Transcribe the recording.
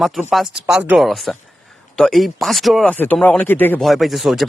মাত্র $5 আছে। তো এই $5 আছে, তোমরা অনেকে দেখে ভয় পাইতেছো যে।